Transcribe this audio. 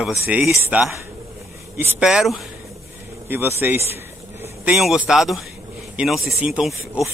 Vocês, tá? Espero que vocês tenham gostado e não se sintam